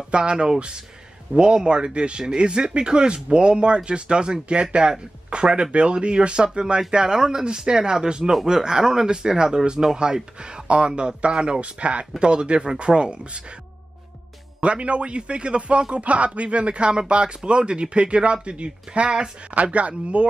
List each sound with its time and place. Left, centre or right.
0.1 s speech: right
6.9 s speech: right
12.2 s speech: right
14.6 s speech: right
15.9 s speech: right
19.5 s speech: right